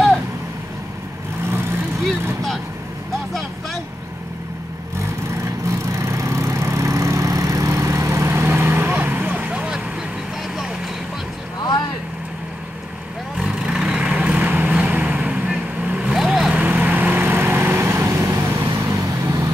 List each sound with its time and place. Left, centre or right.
5.7 s vehicle: right; by 9.8 s centre
13.4 s vehicle: centre; by 19.5 s right